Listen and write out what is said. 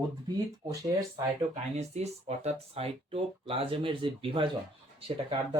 উদ্ভিদ কোষের সাইটোকাইনেসিস অর্থাৎ সাইটোপ্লাজমের যে বিভাজন সেটা কার দ্বারা?